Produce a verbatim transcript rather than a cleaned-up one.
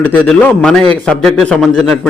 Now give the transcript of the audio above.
తేదీల్లో మన సబ్జెక్టుకి సంబంధించినటువంటి.